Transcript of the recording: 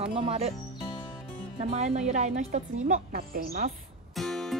三の丸。名前の由来の一つにもなっています。